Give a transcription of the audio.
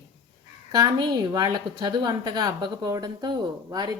కానీ వాళ్లకు చదువు అంతగా అబ్బకపోవడంతో వారి.